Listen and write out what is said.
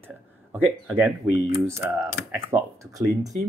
Okay, again, we use export to clean team.